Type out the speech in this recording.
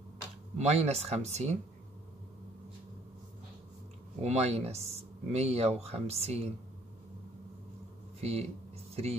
Minus 50 و minus 150 في 3.